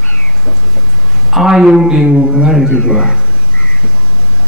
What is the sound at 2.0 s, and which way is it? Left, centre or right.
Speech, right.